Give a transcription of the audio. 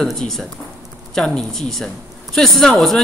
的寄生，叫拟寄生。所以事实上我这边。